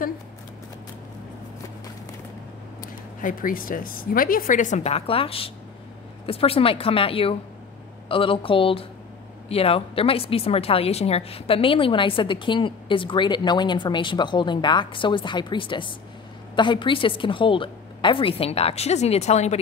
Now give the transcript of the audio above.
High Priestess. You might be afraid of some backlash. This person might come at you a little cold, you know, there might be some retaliation here. But mainly when I said the King is great at knowing information but holding back, so is the High Priestess. The High Priestess can hold everything back. She doesn't need to tell anybody.